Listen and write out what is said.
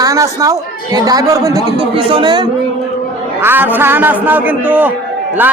শাহানাজ নাও, এই ড্রাইভার কিন্তু পিছনে, আর শাহানাজ নাও কিন্তু।